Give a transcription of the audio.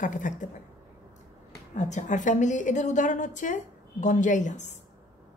কাটা থাকতে পারে। আচ্ছা, আর ফ্যামিলি, এদের উদাহরণ হচ্ছে গঞ্জাইলাস।